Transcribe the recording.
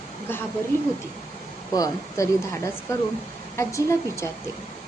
घाबरली होती, पण तरी धाडस करून आजीला विचारते.